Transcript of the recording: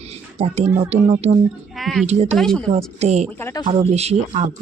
তাতে নতুন নতুন ভিডিও তৈরি করতে আরও বেশি আগ্রহ।